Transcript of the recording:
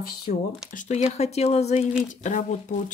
Все, что я хотела заявить, работ получилось.